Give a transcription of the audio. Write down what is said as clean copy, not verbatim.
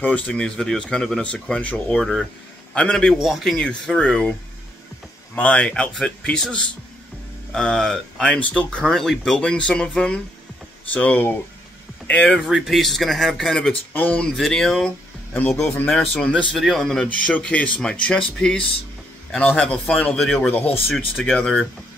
Posting these videos kind of in a sequential order. I'm going to be walking you through my outfit pieces. I'm still currently building some of them, so every piece is going to have kind of its own video, and we'll go from there. So in this video, I'm going to showcase my chest piece, and I'll have a final video where the whole suit's together.